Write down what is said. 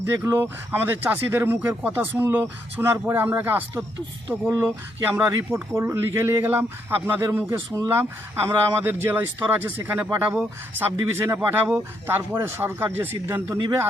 দেখলো, আমাদের চাষিদের মুখের কথা শুনলো, শোনার পরে আমরাকে আশ্বস্ত করলো কি আমরা রিপোর্ট লিখে নিয়ে গেলাম, আপনাদের মুখে শুনলাম, আমরা আমাদের জেলা স্তর আছে সেখানে পাঠাবো, সাব ডিভিশনে পাঠাবো, তারপরে সরকার যে সিদ্ধান্ত নিবে।